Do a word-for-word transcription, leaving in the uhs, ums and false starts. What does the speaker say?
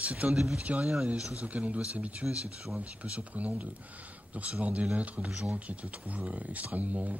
C'est un début de carrière, il y a des choses auxquelles on doit s'habituer. C'est toujours un petit peu surprenant de, de recevoir des lettres de gens qui te trouvent extrêmement